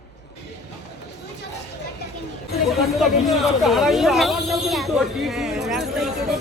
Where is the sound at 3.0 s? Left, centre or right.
Centre.